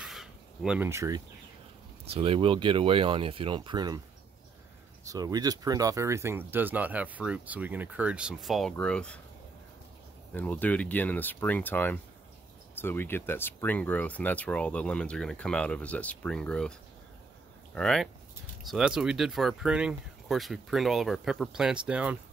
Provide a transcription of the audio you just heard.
lemon tree. So they will get away on you if you don't prune them. So we just pruned off everything that does not have fruit so we can encourage some fall growth. And we'll do it again in the springtime so that we get that spring growth, and that's where all the lemons are going to come out of, is that spring growth. All right, so that's what we did for our pruning. Of course, we pruned all of our pepper plants down.